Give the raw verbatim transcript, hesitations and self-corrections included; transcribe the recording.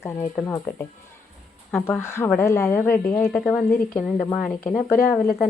ായിട്ട് നോക്കട്ടെ. അപ്പോൾ അവിടെ എല്ലാവരും റെഡി ആയിട്ടൊക്കെ വന്നിരിക്കുന്നുണ്ട്. മാണിക്കനെ അപ്പോൾ രാവിലെ തന്നെ.